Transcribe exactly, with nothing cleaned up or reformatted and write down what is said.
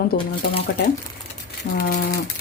തോന്നുന്നു കേട്ടോ, നോക്കട്ടെ.